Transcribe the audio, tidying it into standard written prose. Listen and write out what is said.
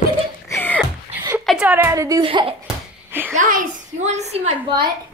I taught her how to do that. Guys, you want to see my butt?